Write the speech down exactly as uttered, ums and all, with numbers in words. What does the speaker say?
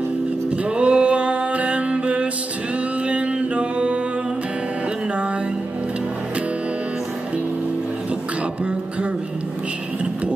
Blow on embers to endure the night. Have a copper courage and a